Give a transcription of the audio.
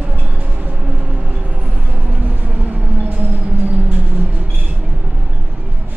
(no speech)